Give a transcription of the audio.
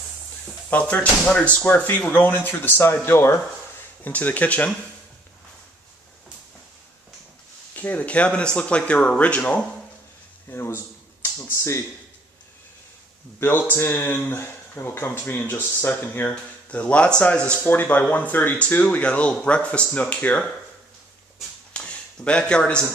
About 1,300 square feet. We're going in through the side door into the kitchen. Okay, the cabinets look like they were original. And it was, let's see, built in, it'll come to me in just a second here. The lot size is 40 by 132. We got a little breakfast nook here. The backyard isn't